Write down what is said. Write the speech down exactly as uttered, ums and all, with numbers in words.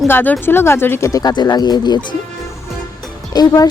গাজর ছিল, গাজরই কেটে কাজে লাগিয়ে দিয়েছি। এইবার।